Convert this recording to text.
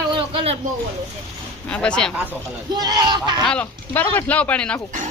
ઓલો કલર બહુ ઓલો છે. હા, બસ એમ. કાસો કલર. હાલો, બરોબર, લાવો પાણી નાખું.